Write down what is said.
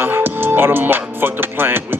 All the mark, fuck the plane. We